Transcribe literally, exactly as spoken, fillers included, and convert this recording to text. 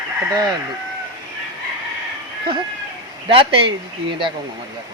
Kadali. Dati, hindi ako ngongod ako.